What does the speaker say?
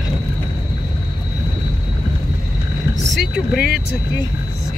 Sítio Brites aqui.